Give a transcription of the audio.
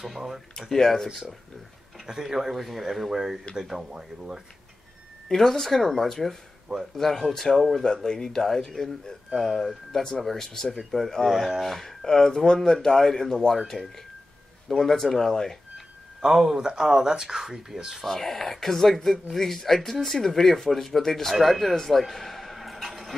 Moment? I think it is. Yeah, I think so. Yeah. I think you're like looking at everywhere they don't want you to look. You know what this kind of reminds me of? What? That hotel where that lady died in. That's not very specific, but Yeah. the one that died in the water tank. The one that's in LA. Oh, that's creepy as fuck. Yeah, because like I didn't see the video footage, but they described it as like.